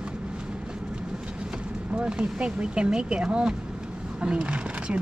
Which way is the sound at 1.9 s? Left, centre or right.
Right.